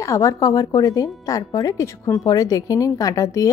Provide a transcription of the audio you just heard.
আবার কভার করে দিন। তারপরে কিছুক্ষণ পরে দেখে নিন কাঁটা দিয়ে।